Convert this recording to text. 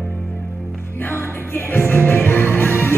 No te quieres enterar.